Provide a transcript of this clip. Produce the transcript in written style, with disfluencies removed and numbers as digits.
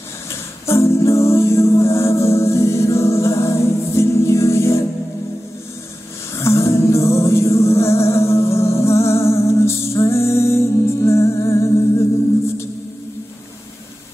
I know you have a little life in you yet. I know you have a lot of strength left.